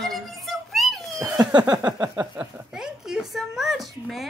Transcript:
Gonna be so pretty. Thank you so much, man.